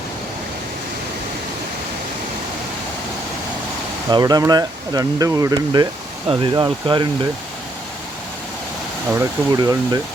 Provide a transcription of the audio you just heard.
അവിടെ നമ്മളെ രണ്ട് വീടുണ്ട്, അതിൽ ആൾക്കാരുണ്ട്, അവിടെയൊക്കെ വീടുകളുണ്ട്.